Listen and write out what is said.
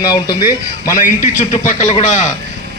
ఉంటుంది. మన ఇంటి చుట్టుపక్కల కూడా.